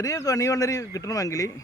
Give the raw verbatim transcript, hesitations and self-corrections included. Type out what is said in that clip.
ചെറിയ കണി വെള്ളരി കിട്ടണമെങ്കിൽ.